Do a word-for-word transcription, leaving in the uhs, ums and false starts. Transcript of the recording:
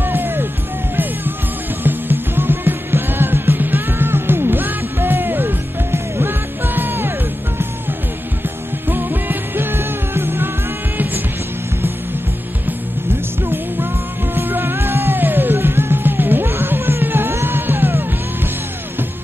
It's no wrong or right. Wrong with love.